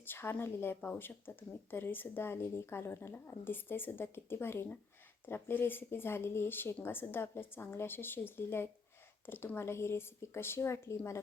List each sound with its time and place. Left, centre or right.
0.0 s a woman's voice: left